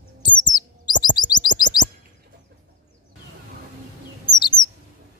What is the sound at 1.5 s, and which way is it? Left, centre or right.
Chirp, left.